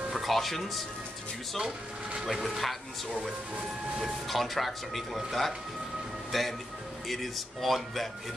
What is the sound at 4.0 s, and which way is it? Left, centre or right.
Speech, centre.